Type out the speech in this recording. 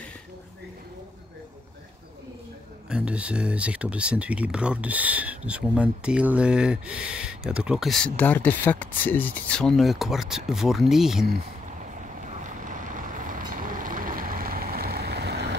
En dus zicht op de Sint-Willibrordus. Dus momenteel, ja, de klok is daar defect, is het iets van 8:45.